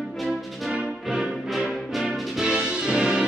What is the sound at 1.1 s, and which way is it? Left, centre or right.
Music, centre.